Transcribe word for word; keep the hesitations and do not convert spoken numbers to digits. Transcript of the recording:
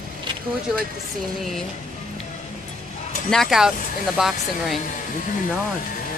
Who would you like to see me knock out in the boxing ring? Nicki Minaj, man.